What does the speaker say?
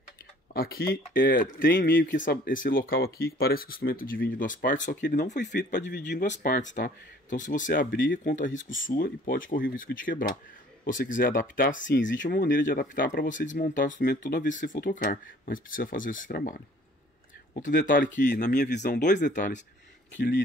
Aqui tem meio que esse local aqui que parece que o instrumento divide em duas partes, só que ele não foi feito para dividir em duas partes, tá? Então se você abrir, conta risco sua e pode correr o risco de quebrar. Se você quiser adaptar, sim, existe uma maneira de adaptar para você desmontar o instrumento toda vez que você for tocar, mas precisa fazer esse trabalho. Outro detalhe que, na minha visão, dois detalhes que